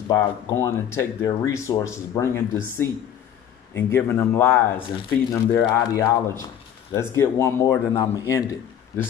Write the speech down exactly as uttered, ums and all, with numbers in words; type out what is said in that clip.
By going and take their resources, bringing deceit and giving them lies and feeding them their ideology. Let's get one more, then I'm gonna end it. This